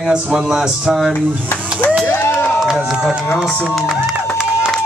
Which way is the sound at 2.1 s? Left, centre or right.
Left.